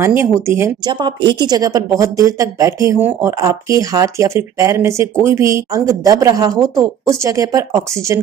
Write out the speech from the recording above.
होती है। जब आप एक ही जगह पर बहुत देर तक बैठे हो और आपके हाथ या फिर पैर में से कोई भी अंग दब रहा हो तो उस जगह पर ऑक्सीजन।